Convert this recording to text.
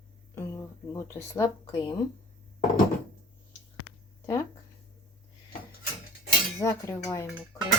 Бути слабким. Так. Закриваємо кришку.